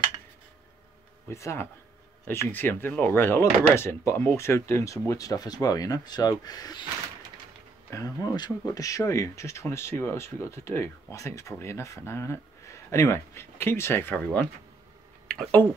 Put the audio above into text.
with that. As you can see, I'm doing a lot of resin. I love the resin, but I'm also doing some wood stuff as well, you know. So, what else have we got to show you? Just trying to see what else we got to do. Well, I think it's probably enough for now, isn't it? Anyway, keep safe, everyone. Oh,